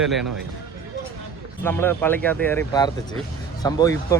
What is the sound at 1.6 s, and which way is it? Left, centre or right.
Speech, centre.